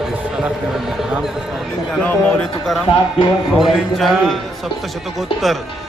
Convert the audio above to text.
अलख निरंजन, रामकृष्ण माऊली, ज्ञानोबा माऊली तुकाराम 7 दिवस सोडायचे माऊलींच्या नाही. सप्तशतकोत्तर.